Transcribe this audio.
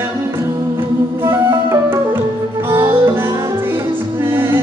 All that is.